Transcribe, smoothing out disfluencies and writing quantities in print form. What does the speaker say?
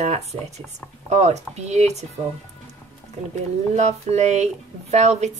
That's it. It's beautiful. It's going to be a lovely velvety.